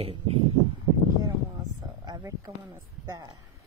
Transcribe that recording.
Qué hermoso. A ver cómo nos está.